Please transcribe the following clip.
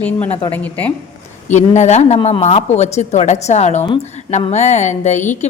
Clean பண்ண தொடங்கிட்டேன். என்னதான் நம்ம மாப்பு வச்சு தொடச்சாலும் நம்ம இந்த ஈக்கி.